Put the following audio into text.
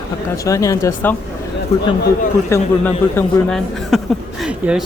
아까 주안이 앉아서 불평 불평 불만 불평 불만.